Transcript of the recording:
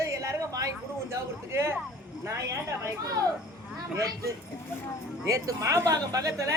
எல்லாருக்கும் வாங்கி கொடு உன் தேவபுரத்துக்கு. நான் ஏன்டா வாங்கி கொடுக்கணும்? நேத்து மாம்பாக்கம் பக்கத்துல.